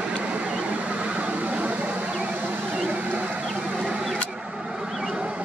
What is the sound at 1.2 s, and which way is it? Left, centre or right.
Vehicle, right.